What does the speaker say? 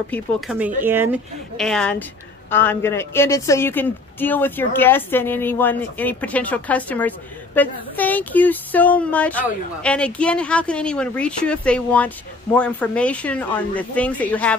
People coming in, and I'm going to end it so you can deal with your guests and anyone, any potential customers. But thank you so much. Oh, you're welcome. And again, how can anyone reach you if they want more information on the things that you have?